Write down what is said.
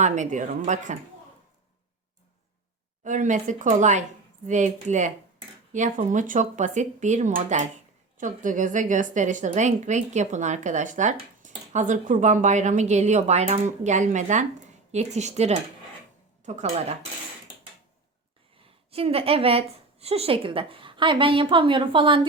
Ediyorum. Bakın. Örmesi kolay, zevkli, yapımı çok basit bir model. Çok da göze gösterişli. Renk renk yapın arkadaşlar. Hazır Kurban Bayramı geliyor. Bayram gelmeden yetiştirin tokalara. Şimdi evet, şu şekilde. Hayır ben yapamıyorum falan.